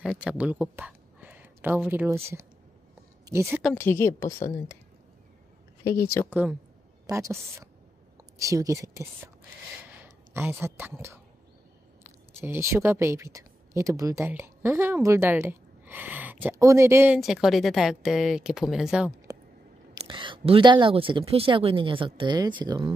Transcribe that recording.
살짝 물고파. 러블리 로즈. 얘 색감 되게 예뻤었는데 색이 조금 빠졌어. 지우개색 됐어. 알사탕도, 제 슈가베이비도, 얘도 물 달래. 물 달래. 자, 오늘은 제 거리대 다육들 이렇게 보면서 물 달라고 지금 표시하고 있는 녀석들 지금.